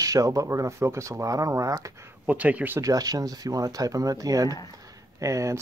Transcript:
Show, but we're going to focus a lot on rock. We'll take your suggestions if you want to type them at the end. And